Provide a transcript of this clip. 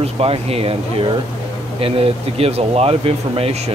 By hand here, and it gives a lot of information.